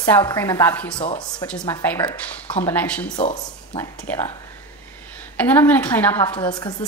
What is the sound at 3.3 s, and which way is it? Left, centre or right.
Speech, centre.